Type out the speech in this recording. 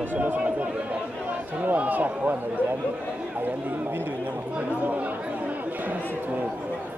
Hose mazogenda cyangwa wanashaka wanariza ayandi ibindi binyamakuru kuri site web.